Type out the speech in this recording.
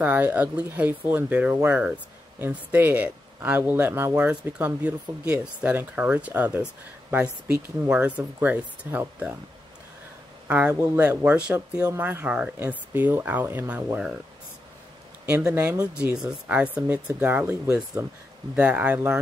Ugly, hateful, and bitter words. Instead, I will let my words become beautiful gifts that encourage others by speaking words of grace to help them. I will let worship fill my heart and spill out in my words. In the name of Jesus, I submit to godly wisdom that I learn.